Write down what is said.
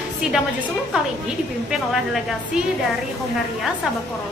Sidang Majelis Umum kali ini dipimpin oleh delegasi dari Hongaria, Csaba.